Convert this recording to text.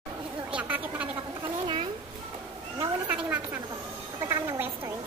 Ayan, packet na kami. Papunta kami ng... Nauna sa akin yung mga kasama ko. Papunta kami ng Western.